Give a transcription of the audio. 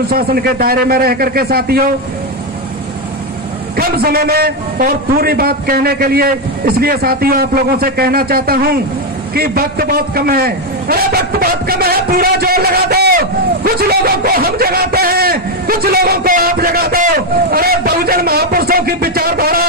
अनुशासन के दायरे में रह करके साथियों, कम समय में और पूरी बात कहने के लिए, इसलिए साथियों आप लोगों से कहना चाहता हूं कि वक्त बहुत कम है। अरे वक्त बहुत कम है, पूरा जोर लगा दो। कुछ लोगों को हम जगाते हैं, कुछ लोगों को आप जगा दो। अरे बहुजन महापुरुषों की विचारधारा।